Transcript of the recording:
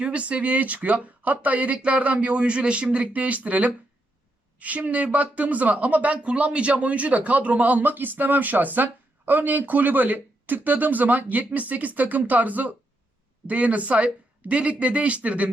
Gibi bir seviyeye çıkıyor. Hatta yedeklerden bir oyuncuyla şimdilik değiştirelim. Şimdi baktığımız zaman ama ben kullanmayacağım oyuncuyu da kadroma almak istemem şahsen. Örneğin Koulibaly, tıkladığım zaman 78 takım tarzı değerine sahip. De Ligt'le değiştirdim.